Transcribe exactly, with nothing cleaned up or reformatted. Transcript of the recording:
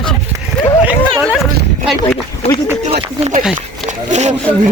ভাই ভাই, ওই যে দেখতে পাচ্ছেন ভাই।